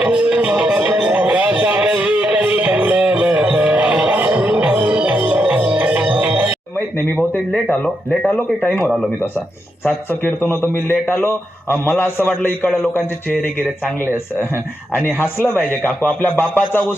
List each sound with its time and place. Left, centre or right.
0.0 s music: centre
8.3 s speech: left
9.8 s a man's voice: left